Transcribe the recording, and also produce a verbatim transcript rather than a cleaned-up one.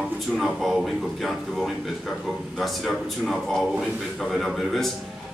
Մանկություն ապահովողին, քո կյանք տվողին պետքա, քո դաստիարակություն ապահովողին պետքա վերաբերվես։